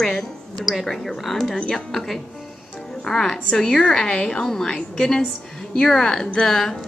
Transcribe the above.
Red, the red right here. I'm done. Yep, okay. All right, so you're a, oh my goodness, you're the